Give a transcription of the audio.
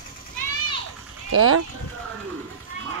Oke.